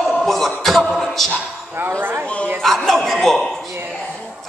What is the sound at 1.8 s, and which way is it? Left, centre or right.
Speech, right.